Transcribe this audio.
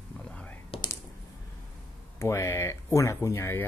Vamos a ver. Pues una cuña.